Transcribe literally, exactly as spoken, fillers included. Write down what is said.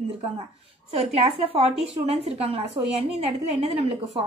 இருந்திருக்காங்க. ஸோ ஒரு கிளாஸில் ஃபார்ட்டி ஸ்டூடெண்ட்ஸ் இருக்காங்களா? ஸோ என் இந்த இடத்துல என்னது நம்மளுக்கு?